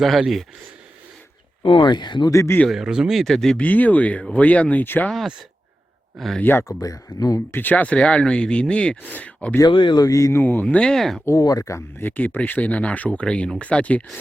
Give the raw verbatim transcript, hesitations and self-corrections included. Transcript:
Взагалі. Ой, ну дебіли, розумієте, дебіли, воєнний час, е, якоби, ну, під час реальної війни об'явило війну не оркам, які прийшли на нашу Україну. Кстати,